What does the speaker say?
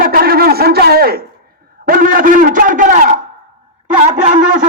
कार्यकर्त्यांचा संच आहे. पण मी या ठिकाणी विचार केला की आपल्या आंदोलन.